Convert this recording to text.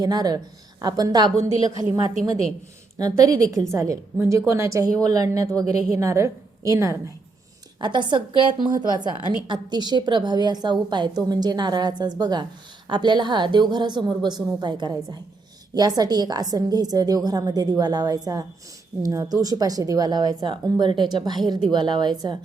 हे नारळ आपण दाबून दिलं खाली मातीमध्ये तरी देखील चालेल, म्हणजे कोणाच्याही ओलांडण्यात वगैरे हे नारळ येणार नाही. आता सगळ्यात महत्त्वाचा आणि अतिशय प्रभावी असा उपाय तो म्हणजे नारळाचाच. बघा, आपल्याला हा देवघरासमोर बसून उपाय करायचा आहे. यासाठी एक आसन घ्यायचं, देवघरामध्ये दिवा लावायचा, तुळशीपाशी दिवा लावायचा, उंबरठ्याच्या बाहेर दिवा लावायचा.